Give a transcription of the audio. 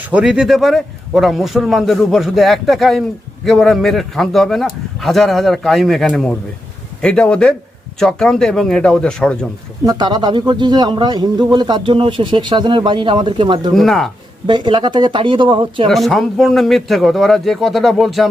সরিয়ে দিতে পারে, ওরা মুসলমানদের উপর শুধু একটা কাইমকে ওরা মেরে ক্ষান্ত হবে না, হাজার হাজার কাইম এখানে মরবে। এটা ওদের চক্রান্ত এবং এটা ওদের ষড়যন্ত্র। না, তারা দাবি করছে যে আমরা হিন্দু বলে তার জন্য সে শেখ শাহজাহানের বাহিনীরা আমাদেরকে মারধর না, এলাকা থেকে তাড়িয়ে দেওয়া হচ্ছে, এটা সম্পূর্ণ মিথ্যে কথা। ওরা যে কথাটা বলছে।